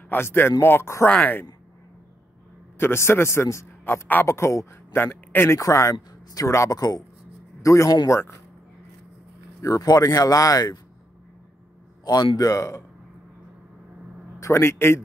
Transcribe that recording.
Has done more crime to the citizens of Abaco than any crime throughout Abaco. Do your homework. You're reporting here live on the 28th.